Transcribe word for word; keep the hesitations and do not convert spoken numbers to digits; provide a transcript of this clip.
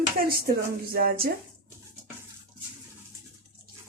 Karıştıralım güzelce.